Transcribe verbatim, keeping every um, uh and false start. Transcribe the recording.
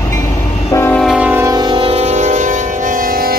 (no speech)